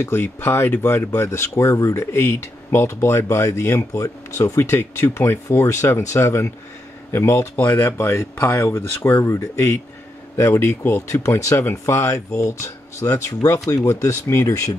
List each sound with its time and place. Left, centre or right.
0.0 s speech: left
11.2 s speech: left